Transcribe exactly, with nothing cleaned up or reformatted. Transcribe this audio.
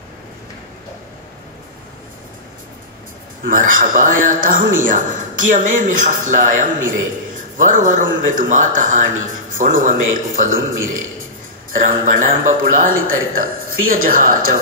ಮರ್ಹಬಾಯ ತಹುನಿಯಾ ಕಿಯಮೇ ಮಿ ಹಫ್ಲಾಯಂ ಮಿರೆ ವರುವರುಂ ವೆದುಮಾ ತಹಾನಿ ಫೊಣುವಮೇ ಉಫಲುಂ ಮಿರೆ ರಂಗ್ ಬಣಂಬ ಬುಳಾಲಿ ತರಿತ ಫಿಯಜಹಾ.